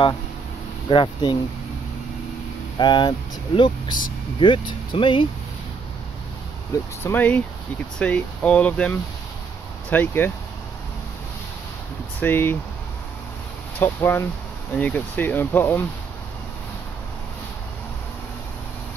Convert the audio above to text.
Grafting, and looks good to me. Looks to me, you can see all of them take it. You can see top one and you can see on the bottom.